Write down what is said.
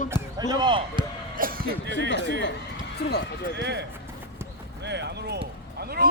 잘 잡아. 수루가, 수루가, 수루가. 네. 네, 안으로. 안으로.